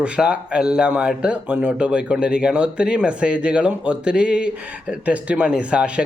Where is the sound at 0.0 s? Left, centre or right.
Centre.